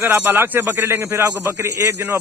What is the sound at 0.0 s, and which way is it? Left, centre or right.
A man's voice, right.